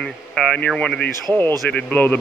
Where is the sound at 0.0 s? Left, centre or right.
Centre.